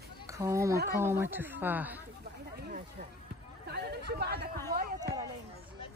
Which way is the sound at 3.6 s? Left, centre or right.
Right.